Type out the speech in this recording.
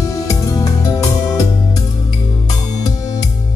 (no speech)